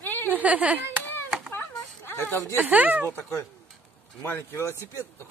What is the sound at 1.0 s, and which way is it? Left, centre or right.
Chop, left.